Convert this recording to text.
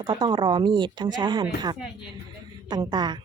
ก็ต้องรอมีดทั้งใช้หั่นผัก ต่างๆ